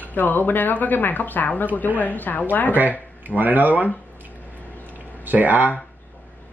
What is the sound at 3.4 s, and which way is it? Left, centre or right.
Speech, right.